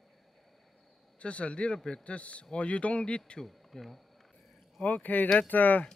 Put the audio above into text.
Just a little bit, just, or you don't need to, you know. Okay, that's